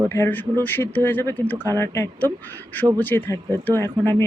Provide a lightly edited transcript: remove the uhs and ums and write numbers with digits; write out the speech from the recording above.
ঢেঁড়সগুলো সিদ্ধ হয়ে যাবে, কিন্তু কালারটা একদম সবুজই থাকবে। তো এখন আমি